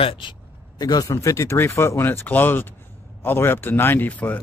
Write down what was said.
It goes from 53 foot when it's closed all the way up to 90 foot.